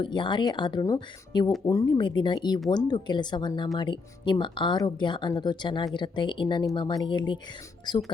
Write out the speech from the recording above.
ಯಾರೇ ಆದ್ರೂ ನೀವು ಹುಣ್ಣಿಮೆ ದಿನ ಈ ಒಂದು ಕೆಲಸವನ್ನು ಮಾಡಿ, ನಿಮ್ಮ ಆರೋಗ್ಯ ಅನ್ನೋದು ಚೆನ್ನಾಗಿರುತ್ತೆ. ಇನ್ನು ನಿಮ್ಮ ಮನೆಯಲ್ಲಿ ಸುಖ.